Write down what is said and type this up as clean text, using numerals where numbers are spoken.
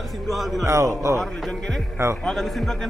සින්දු අහලා තියෙනවා. ඔව්. මාර ලෙජන්ඩ් කෙනෙක්. ඔව්. ඔයා කැමති සින්දුවක්.